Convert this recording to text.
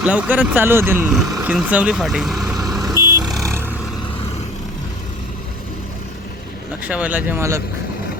लवकरच चालू होतील चिंचवली फाटी. लक्षा बैलाचे मालक.